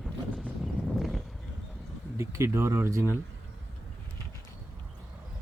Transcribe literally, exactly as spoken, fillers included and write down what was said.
Dickey door original.